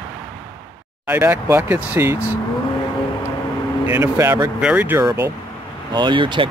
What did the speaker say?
High back bucket seats in a fabric, very durable. All your tech.